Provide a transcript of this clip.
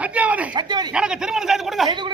சத்யவதி, சத்யவதி. எனக்கு திருமணம் செய்து கொடுங்க.